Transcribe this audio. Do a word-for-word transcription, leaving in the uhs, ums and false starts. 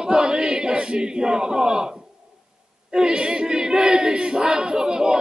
Ékesíti a kart, és mi mégis láncot.